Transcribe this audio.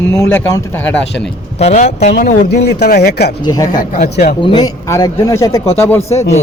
মূল অ্যাকাউন্টে টাকাটা আসে নাই। তারা তার মানে অরিজিনালি তারা হ্যাকার। যে হ্যাকার। আচ্ছা। উনি আরেকজনের সাথে কথা বলছে যে।